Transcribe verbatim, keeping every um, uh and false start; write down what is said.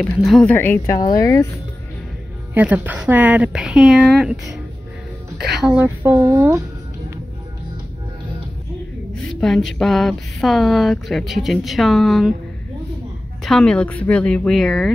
Those are eight dollars. He has a plaid pant. Colorful. SpongeBob socks. We have Cheech and Chong. Tommy looks really weird.